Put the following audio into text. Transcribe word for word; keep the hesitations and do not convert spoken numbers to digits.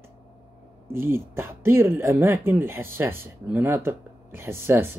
لتعطير الأماكن الحساسة، المناطق الحساسة.